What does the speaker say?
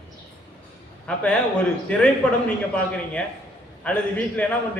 அப்ப ஒரு திரைப்படம் நீங்க பாக்குறீங்க, அல்லது வீட்டில் என்ன பண்றீங்க?